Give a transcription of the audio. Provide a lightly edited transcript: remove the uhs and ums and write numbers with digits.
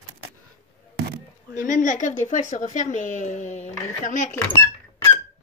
Et même la cave, des fois, elle se referme et elle est fermée à clé.